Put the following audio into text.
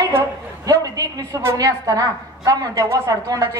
ग, एवढी देखणी सुभवणी असताना का म्हणून त्या वसाड तोंडाच्या.